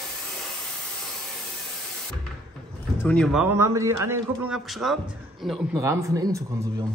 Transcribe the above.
Toni, warum haben wir die Anhängerkupplung abgeschraubt? Na, um den Rahmen von innen zu konservieren.